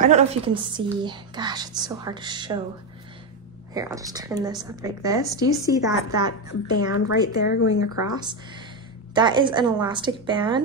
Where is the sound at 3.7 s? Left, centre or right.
Centre.